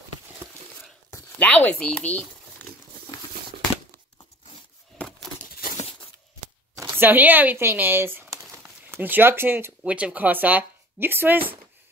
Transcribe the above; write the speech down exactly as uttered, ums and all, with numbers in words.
That was easy. So here everything is. Instructions, which of course are useless.